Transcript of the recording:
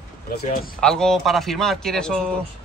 Gracias. ¿Algo para firmar? ¿Quieres o...?